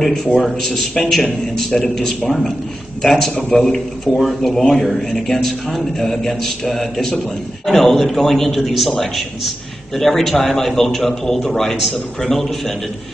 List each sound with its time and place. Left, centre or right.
0.0 s a man's voice: centre